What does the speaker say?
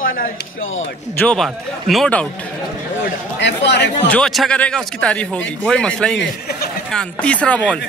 जो बात, no doubt, जो अच्छा करेगा उसकी तारीफ होगी, कोई मसला ही नहीं। तीसरा बॉल।